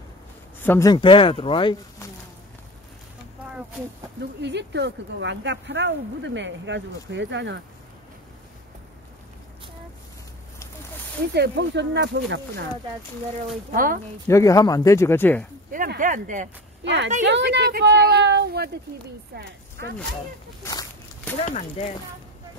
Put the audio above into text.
Something bad, right? 누구 이집트 그거 왕가 파라오 무덤에 해가지고 그 여자는 이제 보기 좋나 보기 나쁘나? So that's literally 어? 여기 하면 안 되지, 그치? 이러면 돼, 안 돼? Yeah, do not follow what the TV says. 그러니까 이러면 안 돼.